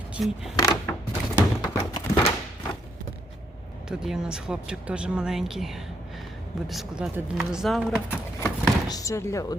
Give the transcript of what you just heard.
Тут є у нас хлопчик теж маленький, буде складати динозавра. Ще для